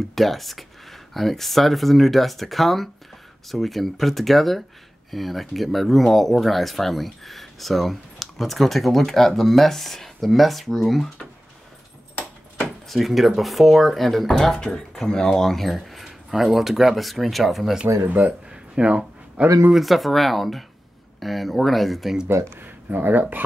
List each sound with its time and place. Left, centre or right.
0.1 s speech: centre
12.8 s speech: centre
18.0 s speech: right
18.5 s a sound: centre
19.7 s speech: centre
22.3 s speech: right
22.6 s speech: right